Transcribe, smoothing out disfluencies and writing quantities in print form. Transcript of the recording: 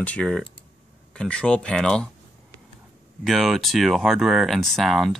To your control panel, go to hardware and sound.